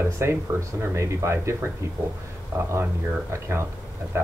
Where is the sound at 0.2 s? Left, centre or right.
Right.